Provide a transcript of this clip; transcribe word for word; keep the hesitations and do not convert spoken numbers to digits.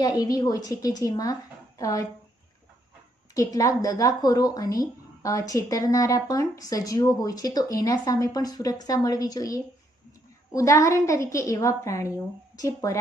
એવી હોય છે કે જેમાં કેટલાક દગાખોરો અને છેતરનારા પણ સજીવો હોય છે, તો એના સામે પણ સુરક્ષા મળવી જોઈએ. ઉદાહરણ તરીકે એવા પ્રાણીઓ જે પરા